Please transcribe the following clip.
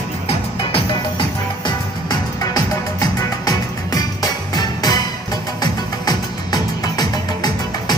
(no speech)